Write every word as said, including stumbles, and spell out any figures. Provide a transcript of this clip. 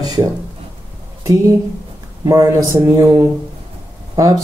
T minus mu.